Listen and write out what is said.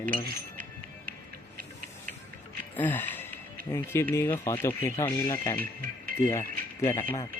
เลย งั้นคลิปนี้ก็ขอจบเพียงเท่านี้แล้วกัน เกลือ เกลือหนักมาก